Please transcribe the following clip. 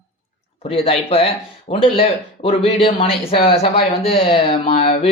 புரியுதா? இப்போ ஒன்றும் இல்லை, ஒரு வீடு மனை செவ்வாய் வந்து.